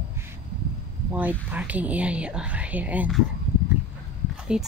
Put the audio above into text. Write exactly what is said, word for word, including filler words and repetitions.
Wide parking area over here, and it's